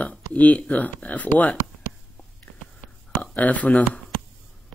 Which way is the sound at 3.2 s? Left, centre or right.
Left.